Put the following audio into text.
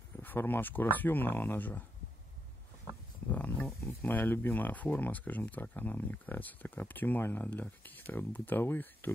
Формат шкуросъемного ножа. Да, ну, моя любимая форма, скажем так, она, мне кажется, такая оптимальна для каких-то вот бытовых, то